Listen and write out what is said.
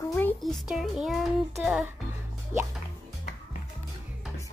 Great Easter, and yeah.